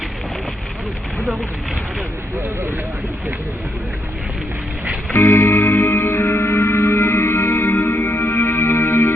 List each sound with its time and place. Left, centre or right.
5.1 s music: left
5.5 s music: left